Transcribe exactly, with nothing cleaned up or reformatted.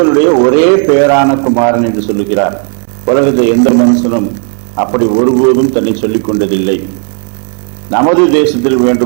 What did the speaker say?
ஒரே பேரான குமாரன் என்று சொல்லுகிறார். உலகத்தில் எந்த மனுஷனும் அப்படி ஒருபோதும் தன்னை சொல்லிக் கொண்டதில்லை. நமது தேசத்தில் வேண்டும்.